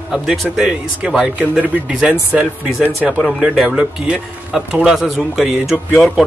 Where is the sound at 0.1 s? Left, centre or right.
Centre.